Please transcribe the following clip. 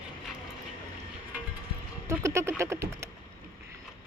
தூக்கு தூக்கு தூக்கு தூக்கு.